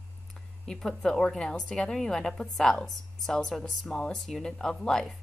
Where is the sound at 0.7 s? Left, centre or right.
Centre.